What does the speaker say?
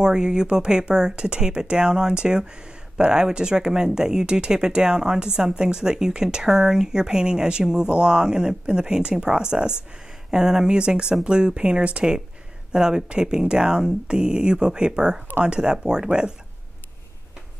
Your Yupo paper to tape it down onto, but I would just recommend that you do tape it down onto something so that you can turn your painting as you move along in the painting process. And then I'm using some blue painter's tape that I'll be taping down the Yupo paper onto that board with.